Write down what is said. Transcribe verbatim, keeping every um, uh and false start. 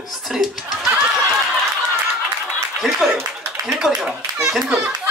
Street. 길거리, 길거리잖아. 네, 길거리.